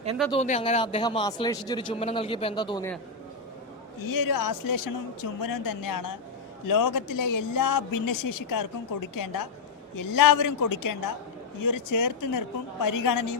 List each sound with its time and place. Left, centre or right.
0.3 s a man's voice: centre
4.0 s a woman's voice: left